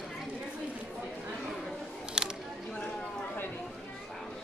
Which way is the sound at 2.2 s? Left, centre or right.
Centre.